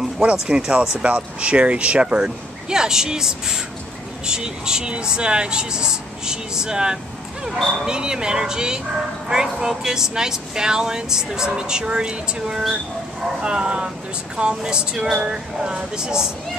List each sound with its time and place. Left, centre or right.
0.2 s speech: right